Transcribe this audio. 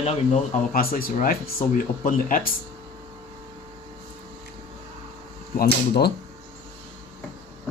Now we know our parcel is arrived, so we open the apps to unlock the door.